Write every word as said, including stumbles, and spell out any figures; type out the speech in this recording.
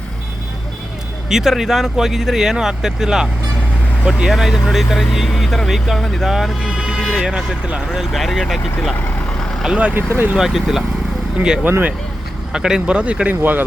ಈ ಥರ ನಿಧಾನಕ್ಕೆ ಹೋಗಿದ್ದಿದ್ರೆ ಏನೂ ಆಗ್ತಿರ್ತಿಲ್ಲ. ಬಟ್ ಏನಾಗಿದೆ ನೋಡಿ, ಈ ಥರ ಈ ಈ ಥರ ವೆಹಿಕಲ್ನ ನಿಧಾನಕ್ಕೆ ಹಿಂಗೆ ಬಿಟ್ಟಿದ್ದಿದ್ರೆ ಏನಾಗ್ತಿರ್ತಿಲ್ಲ. ನೋಡಿ, ಅಲ್ಲಿ ಬ್ಯಾರಿಗೇಟ್ ಹಾಕಿತ್ತಿಲ್ಲ, ಅಲ್ಲೂ ಹಾಕಿತ್ತಿಲ್ಲ, ಇಲ್ಲೂ ಹಾಕಿತ್ತಿಲ್ಲ. ಹಿಂಗೆ ಒನ್ ವೇ, ಆ ಕಡೆ ಹಿಂಗೆ ಬರೋದು, ಈ ಕಡೆ ಹಿಂಗೆ ಹೋಗೋದು.